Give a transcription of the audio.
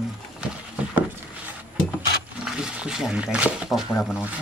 यसको चाहिँ हामी गाइस पकौडा बनाउँछौँ।